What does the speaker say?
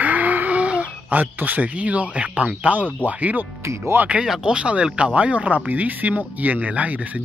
Acto seguido, espantado, el guajiro tiró aquella cosa del caballo rapidísimo y en el aire, señor.